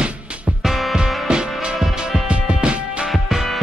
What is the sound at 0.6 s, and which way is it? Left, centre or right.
Music, centre.